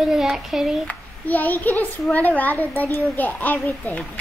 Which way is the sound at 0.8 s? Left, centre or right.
Left.